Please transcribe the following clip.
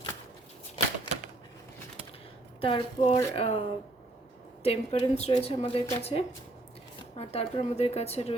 তারপর টেম্পারেন্স রয়েছে আমাদের কাছে, আর তারপর আমাদের কাছে।